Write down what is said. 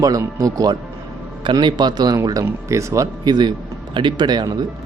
பெரும்பாலும் நோக்குவாள். கண்ணை பார்த்துதான் உங்களிடம் பேசுவாள். இது அடிப்படையானது.